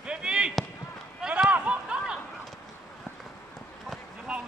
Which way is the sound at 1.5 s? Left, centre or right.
Centre.